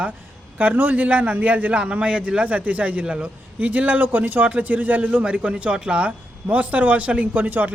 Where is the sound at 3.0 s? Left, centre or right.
Right.